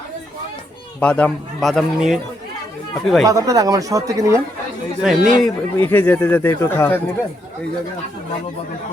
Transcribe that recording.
বাদাম বাদাম নিয়ে আপনি ভাই? বাদামটা আমার শহর থেকে নিয়ে। না, এমনি এসে যেতে যেতে একটু খাওয়া। নেবেন? এই জায়গায় খুব ভালো বাদাম।